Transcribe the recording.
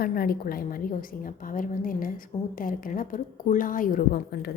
கண்ணாடி குழாய் மாதிரி யோசிங்க. அப்போ அவர் வந்து என்ன ஸ்மூத்தாக இருக்கிறனால அப்போ ஒரு குழாய் உருவம் என்றதை.